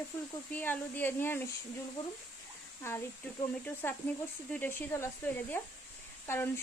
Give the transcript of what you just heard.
ফুলকপি আলু দিয়ে নিরামিষ ঝোল করুম, আর একটু টমেটো চাটনি করছি, দুইটা শীতল আসলো এটা দিয়ে, কারণ।